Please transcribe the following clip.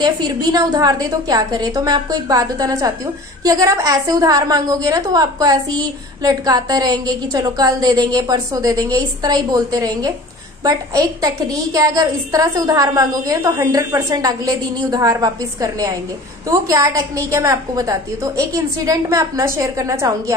फिर भी ना उधार दे तो क्या करें। तो मैं आपको एक बात बताना चाहती हूँ कि अगर आप ऐसे उधार मांगोगे ना तो वो आपको ऐसे ही लटकाते रहेंगे कि चलो कल दे देंगे, परसों दे देंगे, इस तरह ही बोलते रहेंगे। बट एक टेक्निक है, अगर इस तरह से उधार मांगोगे ना तो 100% अगले दिन ही उधार वापस करने आएंगे। तो वो क्या टेक्निक है मैं आपको बताती हूँ। तो एक इंसिडेंट मैं अपना शेयर करना चाहूंगी।